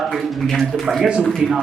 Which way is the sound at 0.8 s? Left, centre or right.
Centre.